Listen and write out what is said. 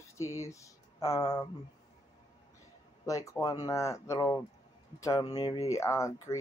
50s, like on that little dumb movie,